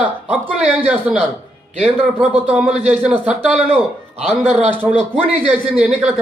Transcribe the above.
హక్కులను ఏం చేస్తున్నారు? కేంద్ర ప్రభుత్వం అమలు చేసిన చట్టాలను ఆంధ్ర రాష్ట్రంలో కూనీ చేసింది ఎన్నికల.